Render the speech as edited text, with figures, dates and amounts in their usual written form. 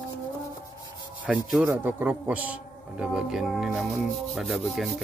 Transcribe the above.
Hancur atau keropos pada bagian ini, namun pada bagian